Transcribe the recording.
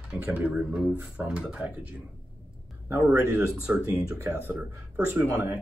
And can be removed from the packaging. Now we're ready to insert the Angel catheter. First, we want to